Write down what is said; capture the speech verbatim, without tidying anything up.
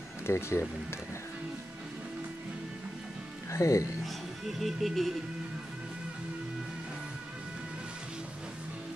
Kijk, jij bent. Hey.